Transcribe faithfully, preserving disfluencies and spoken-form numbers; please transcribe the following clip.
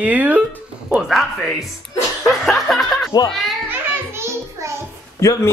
What was that face? What? I have mean face. You have mean.